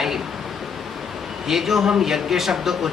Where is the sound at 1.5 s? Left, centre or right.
Centre.